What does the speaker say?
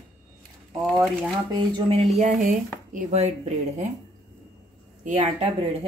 और यहाँ पे जो मैंने लिया है ये वाइट ब्रेड है, ये आटा ब्रेड है।